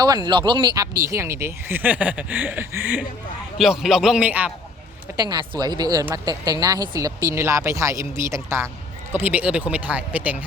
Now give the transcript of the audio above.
วันหลอกลวงเมคอัพดีขึ้นอย่างนี้ดิ หลอกลวงเมคอัพไปแต่งหน้าสวยพี่เบเอิญมาแต่งหน้าให้ศิลปินเวลาไปถ่าย MV ต่างๆ ก็พี่เบเอิญเป็นคนไปถ่ายไปแต่ง